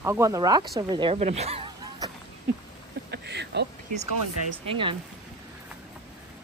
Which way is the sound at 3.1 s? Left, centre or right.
Right.